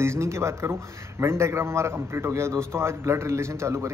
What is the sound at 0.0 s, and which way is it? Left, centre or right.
Speech, right.